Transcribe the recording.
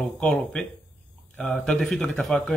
Kolo pē. Tautefito ki he tafaʻaki ko